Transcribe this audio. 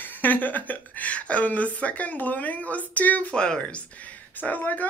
And then the second blooming was 2 flowers. So I was like,